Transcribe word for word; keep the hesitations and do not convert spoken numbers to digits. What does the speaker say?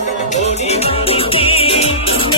ಓಡಿ.